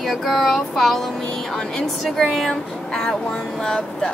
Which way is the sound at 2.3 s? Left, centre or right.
Centre.